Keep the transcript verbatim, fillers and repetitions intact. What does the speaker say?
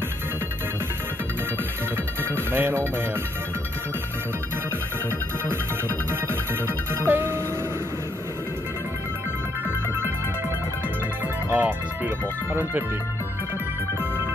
Man, oh man. Oh, it's beautiful. one hundred fifty.